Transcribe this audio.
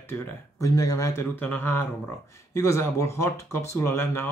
2-re, vagy megemelheted utána 3-ra. Igazából 6 kapszula lenne.